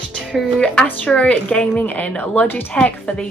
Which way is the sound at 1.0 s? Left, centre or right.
Left.